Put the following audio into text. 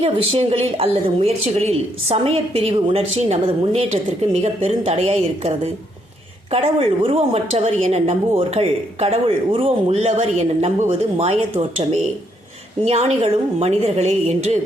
விஷயங்களில் அல்லது முயற்சிகளில் சமய பிரிவு உணர்ச்சி நமது முன்னேற்றத்திற்கு மிக பெருந்தடையாய் இருக்கிறது. கடவுள் உருவமற்றவர் என நம்புவோர்கள் கடவுள் உருவம் உள்ளவர் என நம்புவது மாய தோற்றமே. ஞானிகளும் மனிதர்களே என்று.